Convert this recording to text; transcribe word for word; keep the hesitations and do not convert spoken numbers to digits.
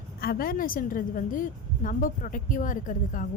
அவேர்னஸ்ன்றது வந்து நம்ம ப்ரொடெக்டிவாக இருக்கிறதுக்காகவும்.